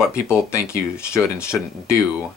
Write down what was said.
What people think you should and shouldn't do.